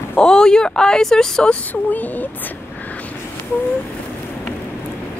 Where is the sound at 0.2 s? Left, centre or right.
Centre.